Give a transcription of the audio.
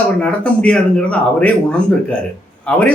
அவர் நடத்த முடியாதுங்கிறத அவரே உணர்ந்திருக்காரு. அவரே.